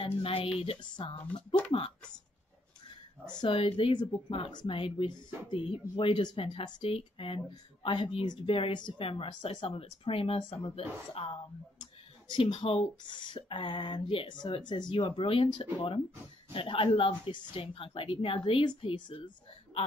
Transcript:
And made some bookmarks. So these are bookmarks made with the Voyages Fantastique, and I have used various ephemera. So some of it's Prima, some of it's Tim Holtz, and yeah, so it says you are brilliant at the bottom. I love this steampunk lady. Now these pieces are